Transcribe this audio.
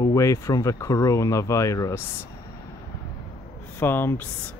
Away from the coronavirus. Thumbs.